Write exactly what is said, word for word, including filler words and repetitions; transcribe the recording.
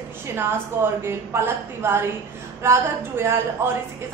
शहनाज कौर गिल, पलक तिवारी, राघव जुयाल और इसी के।